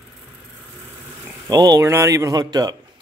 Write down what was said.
Oh, we're not even hooked up.